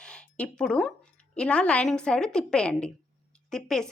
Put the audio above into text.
ఇప్పుడు ఇలా lining side తిప్పేయండి. తిప్పేసి.